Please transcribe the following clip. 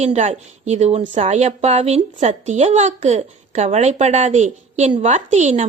இது உன் சாய்பாபாவின் சத்திய வாக்கு. கவலைப்படாதே, என் வார்த்தையை.